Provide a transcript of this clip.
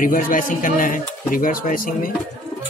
Reverse biasing करना है। Reverse biasing में।